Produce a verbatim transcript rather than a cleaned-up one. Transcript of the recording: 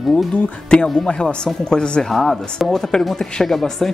Barbudo tem alguma relação com coisas erradas. Uma outra pergunta que chega bastante.